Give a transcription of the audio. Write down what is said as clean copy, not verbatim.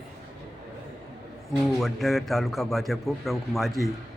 હું વડનગર તાલુકા ભાજપ પ્રમુખ માજી.